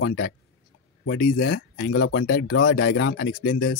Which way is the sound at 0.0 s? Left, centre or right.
Left.